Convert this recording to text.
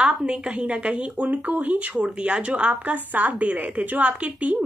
आपने कहीं ना कहीं उनको ही छोड़ दिया जो आपका साथ दे रहे थे, जो आपके टीम।